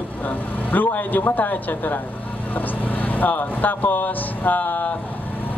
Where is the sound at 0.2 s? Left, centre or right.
Left.